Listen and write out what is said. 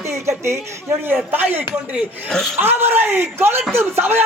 கட்டி என்னுடைய தாயை கொன்று அவரை கொளுத்தும் சமயம்.